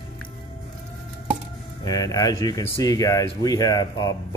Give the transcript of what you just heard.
And as you can see, guys, we have a